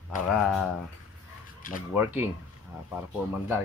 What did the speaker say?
Para mag-working, para po umandar.